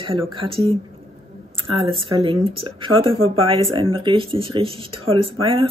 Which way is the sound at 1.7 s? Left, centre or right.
Centre.